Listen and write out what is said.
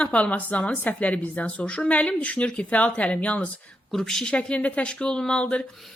Aparılması zamanı səhvləri bizdən soruşur. Müəllim düşünür ki, fəal təlim yalnız qrup işi şəklində təşkil olunmalıdır.